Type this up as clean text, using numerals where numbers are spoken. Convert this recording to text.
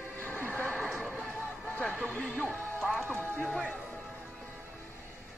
第三回合，战斗应用，发动机会。